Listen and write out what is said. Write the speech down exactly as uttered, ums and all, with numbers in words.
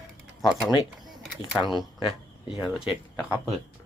ถอดฝั่งนี้ อีกฝั่งหนึ่งนะวิธีการตรวจเช็คแล้วก็เปิด